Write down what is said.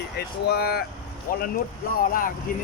ไอตัว วรนุชล่อลากกิน